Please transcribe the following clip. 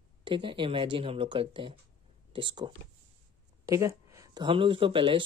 ठीक है, इमेजिन हम लोग करते हैं इसको, ठीक है। तो हम लोग इसको पहले।